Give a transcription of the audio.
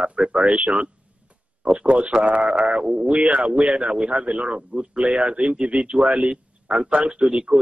Preparation. Of course, we are aware that we have a lot of good players individually, and thanks to the coach.